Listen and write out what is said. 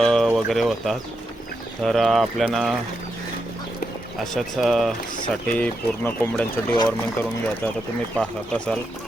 वगैरे होतात. तर आपल्याला अशाच साठी पूर्ण कोंबड्यांचं डिवॉर्मिंग करून घ्यायचं. आता तुम्ही पाहत असाल.